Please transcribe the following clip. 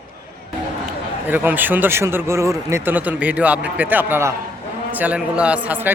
এরকম সুন্দর সুন্দর গরুর নিত্য নতুন ভিডিও আপডেট পেতে আপনারা চ্যানেলগুলো সাবস্ক্রাইব।